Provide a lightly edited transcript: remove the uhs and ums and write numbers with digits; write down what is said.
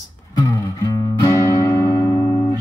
(no speech)